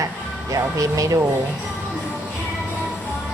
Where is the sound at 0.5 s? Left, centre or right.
Right.